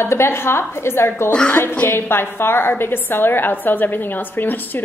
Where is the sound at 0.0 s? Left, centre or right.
Left.